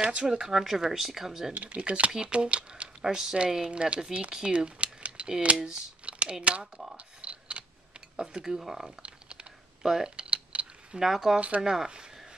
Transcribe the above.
That's where the controversy comes in, because people are saying that the V-Cube is a knockoff of the Guhong. But knockoff or not,